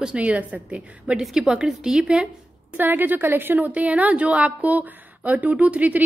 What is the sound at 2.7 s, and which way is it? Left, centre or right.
Speech, right.